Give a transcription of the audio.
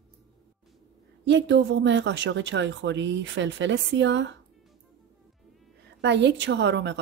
1/2 قاشق چای‌خوری فلفل سیاه و 1/4.